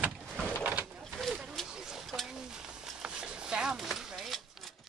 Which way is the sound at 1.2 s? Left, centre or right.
Centre.